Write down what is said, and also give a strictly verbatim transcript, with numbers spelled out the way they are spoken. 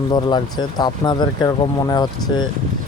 সুন্দর লাগছে। তো আপনাদের কীরকম মনে হচ্ছে?